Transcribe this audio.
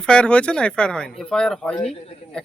FIR হয়েছে না FIR হয়নি? এফআইআর হয়নি।